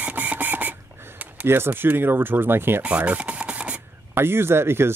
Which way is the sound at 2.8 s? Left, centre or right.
Right.